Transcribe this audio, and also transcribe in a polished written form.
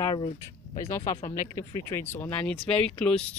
Road, but it's not far from Lekki Free Trade Zone, and it's very close.